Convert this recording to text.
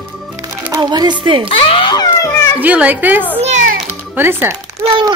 Oh, what is this? Do you like this? Yeah. What is that?